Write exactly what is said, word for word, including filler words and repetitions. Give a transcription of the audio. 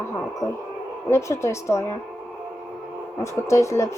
Aha, okej. Lepsze to jest to, nie? Na przykład to jest lepsze.